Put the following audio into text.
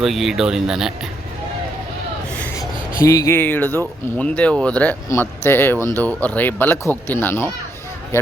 ಈ ಡೋರಿಂದನೇ ಹೀಗೆ ಇಳಿದು ಮುಂದೆ ಹೋದರೆ ಮತ್ತೆ ಒಂದು ಬಲಕ್ಕೆ ಹೋಗ್ತೀನಿ ನಾನು.